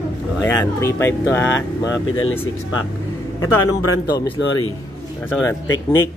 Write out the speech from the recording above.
O, ayan, 3.5 to ha. Mga pedal ni 6 pack. Ito, anong brand to, Miss Lori? Nasa una, Technic.